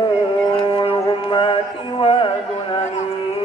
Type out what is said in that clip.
الغمات والظلم.